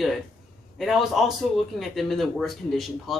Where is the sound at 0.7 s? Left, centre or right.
Centre.